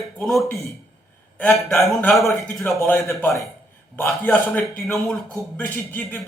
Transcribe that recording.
কোনোটি এক ডায়মন্ড হারবারকে কিছুটা বলা যেতে পারে। বাকি আসনে তৃণমূল খুব বেশি জিতবে।